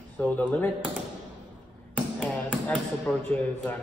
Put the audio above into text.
So the limit as x approaches